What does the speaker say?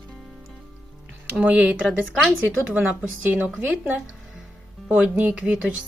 Моєї традисканції. Тут вона постійно квітне по одній квіточці.